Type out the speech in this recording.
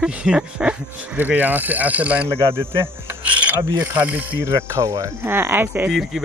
देखो यहाँ से ऐसे लाइन लगा देते हैं। अब ये खाली तीर रखा हुआ है। हाँ, ऐसे। तीर की।